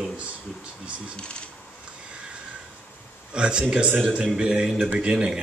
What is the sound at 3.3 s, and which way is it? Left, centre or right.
A man's voice, centre.